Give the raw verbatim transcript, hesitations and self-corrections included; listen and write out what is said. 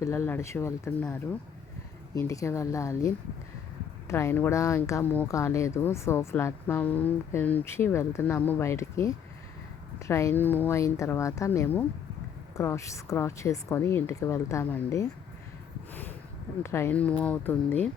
పిల్లలు నడిచి వెళ్తున్నారు, ఇంటికి వెళ్ళాలి. ట్రైన్ కూడా ఇంకా మూవ్ కాలేదు. సో ప్లాట్ఫామ్ నుంచి వెళ్తున్నాము బయటికి. ట్రైన్ మూవ్ అయిన తర్వాత మేము క్రాస్ క్రాస్ చేసుకొని ఇంటికి వెళ్తామండి. ట్రైన్ మూవ్ అవుతుంది.